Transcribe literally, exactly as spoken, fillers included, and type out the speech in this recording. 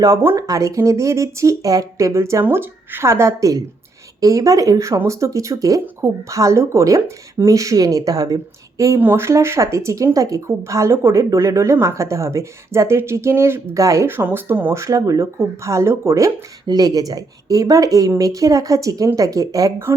লবণ, আর এখানে দিয়ে দিচ্ছি এক টেবিল চামচ সাদা তেল। এইবার এই সমস্ত কিছুকে খুব ভালো করে মিশিয়ে নিতে হবে। এই মশলার সাথে চিকেনটাকে খুব ভালো করে ডলে ডলে মাখাতে হবে, যাতে চিকেনের গায়ে সমস্ত মশলাগুলো খুব ভালো করে লেগে যায়। এইবার এই মেখে রাখা চিকেনটাকে এক ঘন্টা।